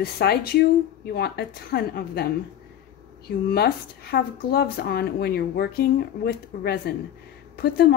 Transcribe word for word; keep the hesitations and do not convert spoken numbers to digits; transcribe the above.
Beside you, you want a ton of them. You must have gloves on when you're working with resin. Put them